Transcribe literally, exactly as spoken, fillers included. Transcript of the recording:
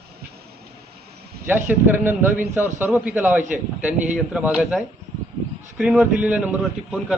ज्या शेतकऱ्यांना नऊ इंचावर सर्व पिकं लावायचे आहे, त्यांनी हे यंत्र मागायचं आहे. स्क्रीनवर दिलेल्या नंबरवरती फोन करा.